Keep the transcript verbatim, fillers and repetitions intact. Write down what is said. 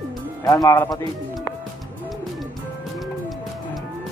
Yan mga kalapatid.